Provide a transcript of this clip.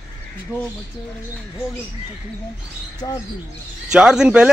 दो बच्चे हो गए तकरीबन 4 दिन हो गए। 4 दिन पहले।